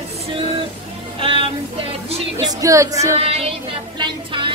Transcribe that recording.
Soup, the chicken It's good, soup. Rice, the plantain.